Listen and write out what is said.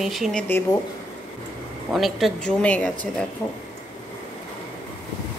মেশিনে দেব, অনেকটা জমে গেছে দেখো।